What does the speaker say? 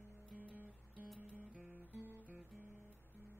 (no speech)